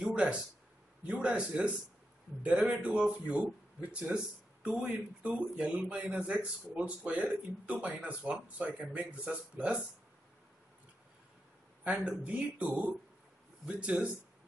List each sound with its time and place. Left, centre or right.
0.1 s speech: centre
11.8 s speech: centre